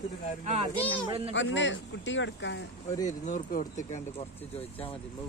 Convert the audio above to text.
ഒന്ന് കുട്ടി കൊടുക്കാൻ. ഒരു 200 റുപ്യ കൊടുത്തിക്കാണ്ട് കുറച്ച് ചോദിച്ചാൽ മതി.